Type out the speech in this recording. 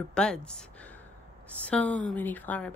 Buds. So many flower.